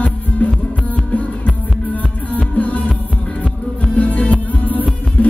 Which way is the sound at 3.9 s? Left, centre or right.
Left.